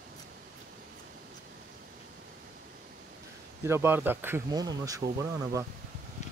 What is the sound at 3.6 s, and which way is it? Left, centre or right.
Speech, centre.